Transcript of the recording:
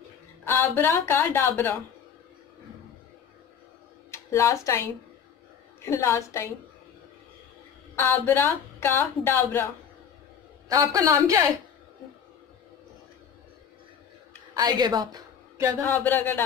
Abracadabra. Last time, last time. Abracadabra. आपका नाम क्या है? I give up. क्या था? आबरा का।